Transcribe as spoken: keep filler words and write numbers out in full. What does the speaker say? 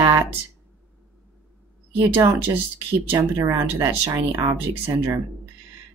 That you don't just keep jumping around to that shiny object syndrome.